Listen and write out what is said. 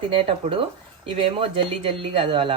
తినేటప్పుడు ఇవేమో జల్లి జల్లి కాదు అలా.